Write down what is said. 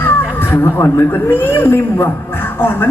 ขาอ่อนมันก็นิ่มนิ่มว่ะ ขาอ่อนมัน